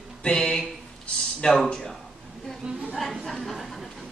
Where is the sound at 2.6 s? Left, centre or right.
Centre.